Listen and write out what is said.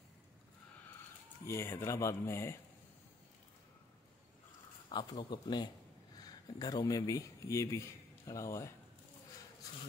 ये हैदराबाद में है। आप लोग अपने घरों में भी ये भी खड़ा हुआ है।